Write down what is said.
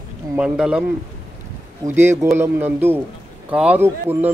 మండలం ఉదేగోళం నందు కారు పున్నమి.